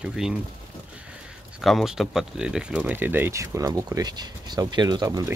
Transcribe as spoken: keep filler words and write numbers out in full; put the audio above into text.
Fiind cam o sută patruzeci de kilometri de aici până la București și s-au pierdut amândoi.